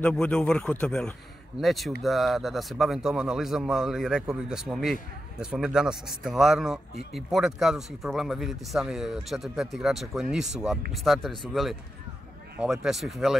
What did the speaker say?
Da bude u vrhu tabele. Neću da se bavim tom analizom, ali rekao bih da smo mi danas stvarno, i pored kadrovskih problema, vidite sami 4-5 igrača koji nisu, a starteri su bili pre svih.